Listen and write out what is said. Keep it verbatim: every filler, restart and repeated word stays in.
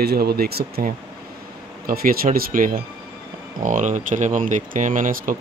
जो है वो देख सकते हैं, काफ़ी अच्छा डिस्प्ले है। और चले अब हम देखते हैं, मैंने इसका।